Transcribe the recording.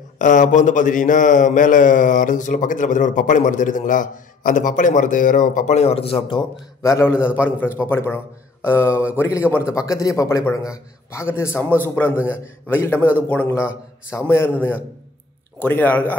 அப்போ வந்து பார்த்துட்டிங்கன்னா மேலே அறுத்து சொல்ல பக்கத்தில் பார்த்தீங்கன்னா ஒரு பப்பாளி மரம் தெரியுதுங்களா? அந்த பப்பாளி மரத்தை வேறு பப்பாளியும் அறுத்து சாப்பிட்டோம். வேறு லெவலில் இருந்தது. அதை பாருங்கள் ஃப்ரெண்ட்ஸ், பப்பாளி பழம். கொரிக்கலிக்கா மரத்து பக்கத்துலேயே பப்பாளி பழங்க. பார்க்கறதுக்கு செம்ம சூப்பராக இருந்ததுங்க. வெயில் டைமே அதுவும் போனோங்களா, செம்மையாக இருந்ததுங்க. கொரிக்கல்.